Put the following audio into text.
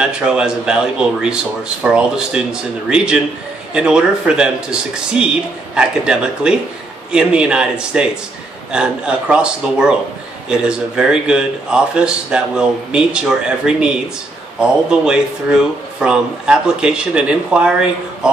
Metro as a valuable resource for all the students in the region in order for them to succeed academically in the United States and across the world. It is a very good office that will meet your every needs all the way through from application and inquiry.